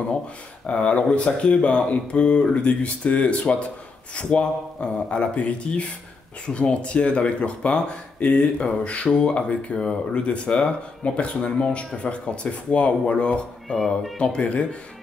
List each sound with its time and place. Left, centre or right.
0.7 s speech: left
13.7 s speech: centre
14.1 s speech: centre